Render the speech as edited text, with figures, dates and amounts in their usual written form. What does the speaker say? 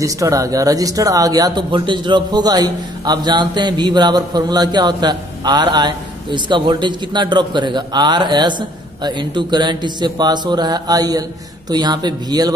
Register आ गया, register आ गया तो वोल्टेज ड्रॉप होगा ही। आप जानते हैं V बराबर फॉर्मूला क्या होता है, RI। तो इसका वोल्टेज कितना ड्रॉप करेगा, RS into current इससे पास हो रहा है IL। तो यहाँ पे VL।